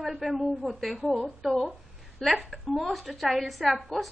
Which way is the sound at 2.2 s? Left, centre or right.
Centre.